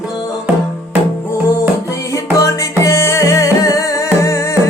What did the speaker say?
ও জীবন রে।